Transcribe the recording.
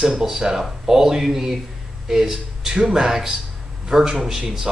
Simple setup. All you need is two Macs, virtual machine software.